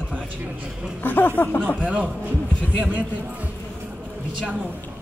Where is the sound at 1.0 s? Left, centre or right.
Left.